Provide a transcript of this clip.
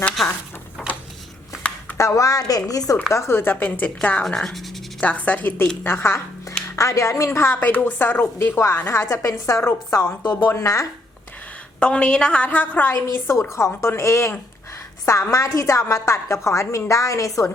นะคะ แต่ว่าเด่นที่สุดก็คือจะเป็น 79 นะ จากสถิตินะคะ เดี๋ยวแอดมินพาไปดูสรุปดีกว่านะคะ จะเป็นสรุป 2 ตัวบนนะ ตรงนี้นะคะถ้าใครมีสูตรของตนเอง สามารถที่จะมาตัดกับของแอดมินได้ในส่วน